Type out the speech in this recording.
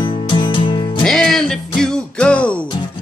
And if you go